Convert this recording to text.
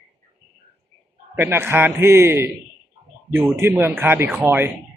เป็นอาคารที่ อยู่ที่เมืองคาดิคอย